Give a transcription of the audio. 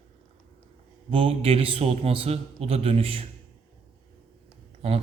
Bu geliş soğutması, bu da dönüş.